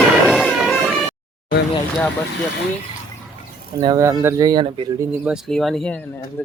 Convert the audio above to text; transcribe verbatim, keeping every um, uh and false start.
હવે અમે આવી ગયા બસ ડેપોએ અને હવે અંદર જઈ અને ભીલડીની બસ લેવાની છે અને અંદર.